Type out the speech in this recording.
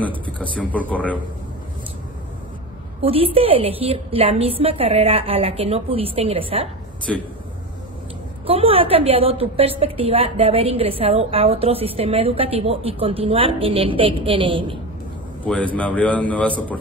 Notificación por correo. ¿Pudiste elegir la misma carrera a la que no pudiste ingresar? Sí. ¿Cómo ha cambiado tu perspectiva de haber ingresado a otro sistema educativo y continuar en el TECNM? Pues me abrió nuevas oportunidades.